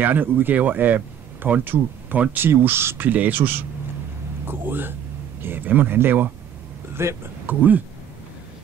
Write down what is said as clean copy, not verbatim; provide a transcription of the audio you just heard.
Udgaver af Pontius Pilatus. Gud. Ja, hvad må han laver? Hvem? Gud.